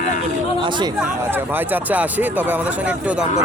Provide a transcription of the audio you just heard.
80। আচ্ছা, ভাই চাচ্ছে 80, তবে আমাদের সঙ্গে একটু দাম দর।